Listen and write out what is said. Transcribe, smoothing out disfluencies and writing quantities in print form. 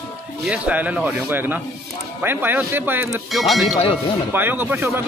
ये स्टाइल है लाहौरियों का एक ना भाई, पाए होते हैं, पाए क्यों? हाँ जी, पाए होते हैं हमारे। पायों के ऊपर शोरबा।